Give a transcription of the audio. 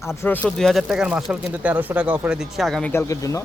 1800 2000 টাকার মার্শাল কিন্তু 1300 টাকা অফারে দিচ্ছি আগামীকালকের জন্য।